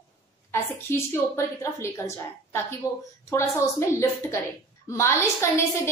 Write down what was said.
ऐसे खींच के ऊपर की तरफ लेकर जाए ताकि वो थोड़ा सा उसमें लिफ्ट करे। मालिश करने से।